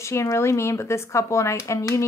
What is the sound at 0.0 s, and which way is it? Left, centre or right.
Speech, left.